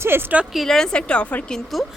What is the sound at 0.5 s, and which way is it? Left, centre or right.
A woman's voice, centre.